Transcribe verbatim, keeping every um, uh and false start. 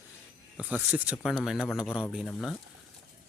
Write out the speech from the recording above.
இப்போ ஃபஸ்ட்டு ஸ்டெப்பாக நம்ம என்ன பண்ண போகிறோம் அப்படின்னம்னா.